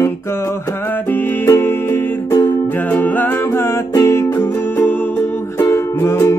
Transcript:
Engkau hadir dalam hatiku.